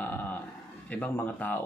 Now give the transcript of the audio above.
Ibang mga tao.